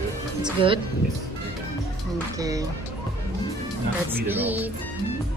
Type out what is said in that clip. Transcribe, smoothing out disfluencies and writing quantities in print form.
It's good? Okay. Let's eat.